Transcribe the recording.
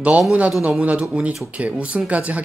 너무나도 너무나도 운이 좋게 우승까지 하게.